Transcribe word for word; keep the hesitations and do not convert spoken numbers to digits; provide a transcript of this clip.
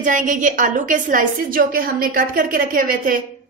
जाएंगे ये आलू के स्लाइसेस जो कि हमने कट करके रखे हुए थे।